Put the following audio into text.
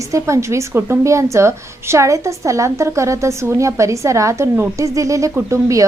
ते 25 कुटुंबियांचं शाळेत स्थलांतर करत असून या परिसरात नोटीस दिलेले कुटुंबीय.